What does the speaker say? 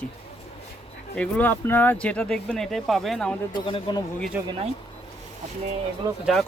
এগুলো আপনারা যেটা দেখবেন এটাই পাবেন, আমাদের দোকানে কোনো ভুগিচুগি নাই। আপনি এগুলো যা।